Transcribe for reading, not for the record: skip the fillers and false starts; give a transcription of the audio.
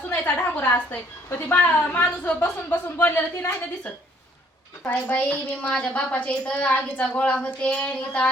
सुनायचा ढांगुरा असतंय, पण ती माणूस बसून बसून बोललेलं ती नाही ना दिसत. काय बाई, मी माझ्या बापाच्या इथं आगीचा गोळा होते आणि इथं.